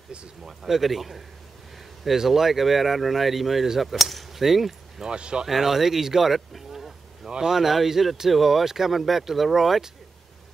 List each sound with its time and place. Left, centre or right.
0.5 s speech: centre
5.0 s speech: right
5.5 s speech: centre